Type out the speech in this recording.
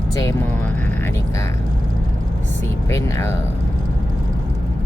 เจมอค่ะ อันนี้ก็ สีเป็น